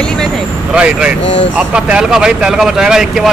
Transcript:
दिल्ली में थे। राइट। आपका तहलका भाई, तहलका बचाएगा एक के बाद।